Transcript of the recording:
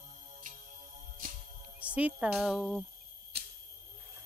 Sitaw.